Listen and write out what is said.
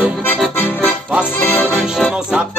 Faço meu rancho no zap.